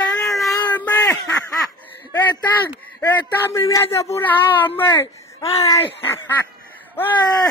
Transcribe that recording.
Están viviendo pura java. Ay. Ay.